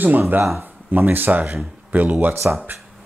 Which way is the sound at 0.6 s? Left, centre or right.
Right.